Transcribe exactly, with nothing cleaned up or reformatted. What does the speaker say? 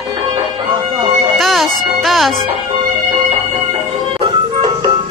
Tos, tos.